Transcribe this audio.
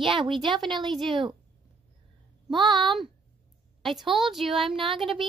Yeah, we definitely do. Mom, I told you I'm not gonna be